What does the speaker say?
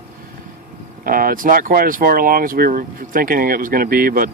It's not quite as far along as we were thinking it was going to be, but